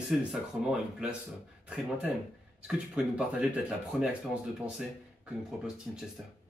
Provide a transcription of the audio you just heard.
Laisser les sacrements à une place très lointaine. Est-ce que tu pourrais nous partager peut-être la première expérience de pensée que nous propose Tim Chester?